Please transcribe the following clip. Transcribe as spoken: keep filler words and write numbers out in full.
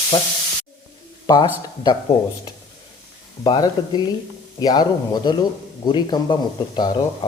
First past the post. ಭಾರತದಲ್ಲಿ ಯಾರು ಮೊದಲು ಗುರಿಕಂಬ ಮುಟ್ಟುತ್ತಾರೋ.